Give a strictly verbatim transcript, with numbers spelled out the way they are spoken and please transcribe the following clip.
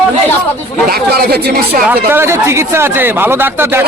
Doctor আছে, চিকিৎসা আছে। ডাক্তার আছে, চিকিৎসা আছে, ভালো ডাক্তার।